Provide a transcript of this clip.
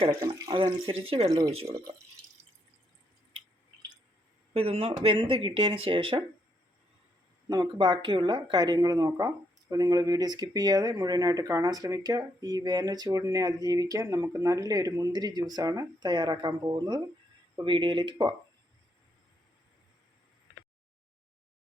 കിടക്കണം. അതനുസരിച്ച് വെള്ളം ഒഴിച്ച് കൊടുക്കാം. അപ്പോൾ ഇതൊന്ന് വെന്ത് കിട്ടിയതിന് ശേഷം നമുക്ക് ബാക്കിയുള്ള കാര്യങ്ങൾ നോക്കാം. അപ്പോൾ നിങ്ങൾ വീഡിയോ സ്കിപ്പ് ചെയ്യാതെ മുഴുവനായിട്ട് കാണാൻ ശ്രമിക്കുക. ഈ വേനൽ ചൂടിനെ അതിജീവിക്കാൻ നമുക്ക് നല്ലൊരു മുന്തിരി ജ്യൂസാണ് തയ്യാറാക്കാൻ പോകുന്നത്. അപ്പോൾ വീഡിയോയിലേക്ക് പോകാം.